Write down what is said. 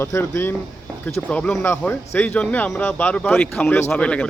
রথের দিন কিছু প্রবলেম না হয়, সেই জন্য আমরা বারবার পরীক্ষামূলকভাবে এটাকে।